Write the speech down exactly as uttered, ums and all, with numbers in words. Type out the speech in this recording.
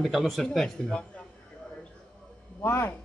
Είναι καλός ερτέχνης. Why?